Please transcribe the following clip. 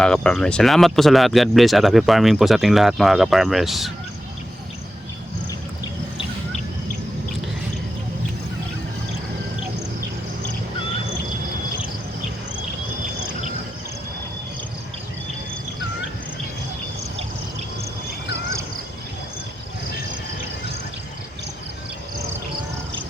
Ka-farmers. Salamat po sa lahat. God bless at happy farming po sa ating lahat, mga ka-farmers.